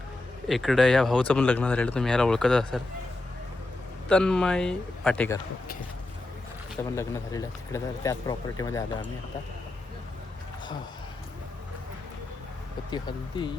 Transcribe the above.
इकडे या भाऊचं पण लग्न झालेलं, तुम्ही याला ओळखत असाल, तन्मय पाटेकर. ओके, त्याचं पण लग्न झालेलं आहे तिकडे. तर त्याच प्रॉपर्टीमध्ये आलो आम्ही आता. हा होती हल्दी.